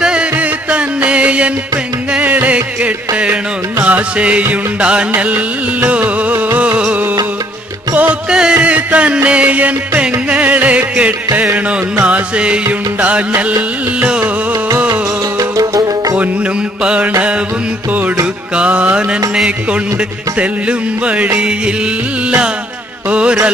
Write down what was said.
തന്നെ എൻ പെങ്ങളെ കെട്ടണോന്നാശയുണ്ടാഞ്ഞല്ലോ. പോക്കര് തന്നെ എൻ പെങ്ങളെ കെട്ടണോന്നാശയുണ്ടാഞ്ഞല്ലോ. പൊന്നും പണവും കൊടുക്കാൻ എന്നെ കൊണ്ട് തെല്ലും വഴിയില്ല.